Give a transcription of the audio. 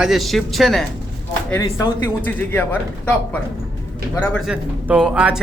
આ જે શિપ છે ને, એની સૌથી ઊંચી જગ્યા પર, ટોપ પર, બરાબર છે? તો આ છે.